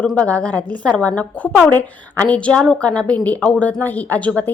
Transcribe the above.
करून बघा, घरातील सर्वांना खूप आवडेल आणि ज्या लोकांना भेंडी आवडत नाही अजिबातही.